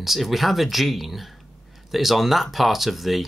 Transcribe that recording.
If we have a gene that is on that part of the